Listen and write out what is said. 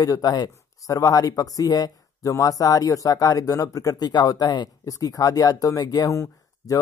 होता है। सर्वाहारी पक्षी है जो मांसाहारी और शाकाहारी दोनों प्रकृति का होता है। इसकी खाद्य आदतों में गेहूं,